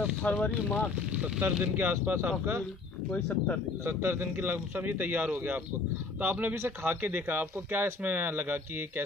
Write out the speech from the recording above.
फरवरी मार्च। 70 दिन के आसपास आपका, वही 70 दिन। 70 दिन के लगभग ये तैयार हो गया आपको। तो आपने भी इसे खा के देखा, आपको क्या इसमें लगा कि ये कैसा?